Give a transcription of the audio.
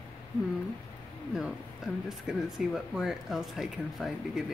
No, I'm just gonna see what more else I can find to get.